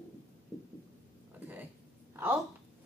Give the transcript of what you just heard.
OK，好。